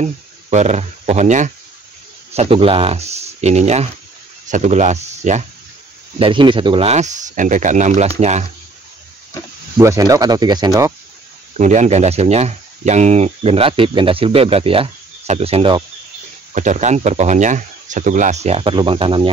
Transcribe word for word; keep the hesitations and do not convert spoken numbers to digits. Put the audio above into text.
Per pohonnya satu gelas, ininya satu gelas ya. Dari sini satu gelas, N P K enam belas nya dua sendok atau tiga sendok, kemudian gandasilnya yang generatif, gandasil B berarti ya, satu sendok. Kocorkan per pohonnya satu gelas ya, per lubang tanamnya.